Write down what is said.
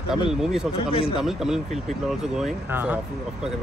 Tamil movie is also coming in Tamil. Tamil people are also going. So of course.